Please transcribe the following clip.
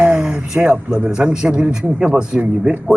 Bir şey yaptılar böyle. Sanki şey biri düğmeye basıyor gibi.